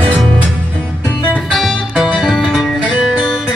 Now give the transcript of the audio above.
(no speech)